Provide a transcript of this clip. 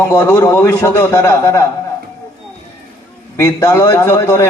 অদূর ভবিষ্যতেও তারা বিদ্যালয় চত্বরে।